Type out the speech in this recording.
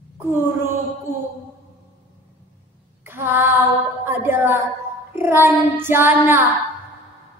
Guruku, kau adalah rancana.